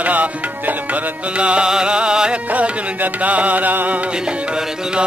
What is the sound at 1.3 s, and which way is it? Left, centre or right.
Music, right.